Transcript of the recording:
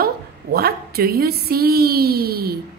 What do you see?